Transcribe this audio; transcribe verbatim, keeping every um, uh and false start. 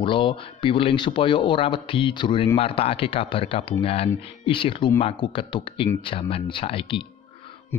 Mula piweling supaya ora wedi jroning martakake kabar kabungahan isih lumaku ketuk ing jaman saiki.